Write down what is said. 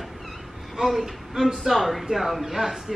Only, I'm sorry, Tony. I still.